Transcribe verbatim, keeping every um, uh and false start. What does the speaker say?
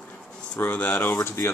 Throw that over to the other.